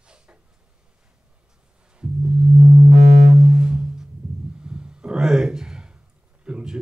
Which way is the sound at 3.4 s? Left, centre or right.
Centre.